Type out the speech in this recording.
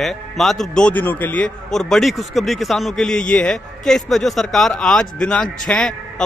है मात्र 2 दिनों के लिए। और बड़ी खुशखबरी किसानों के लिए ये है कि इस पर जो सरकार आज दिनांक 6